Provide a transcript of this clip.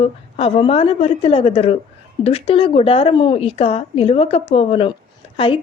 అవమానభరితులగుదురు. దుష్టుల గుడారము ఇక నిలువకపోవును.